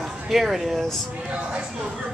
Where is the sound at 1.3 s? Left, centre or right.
Right.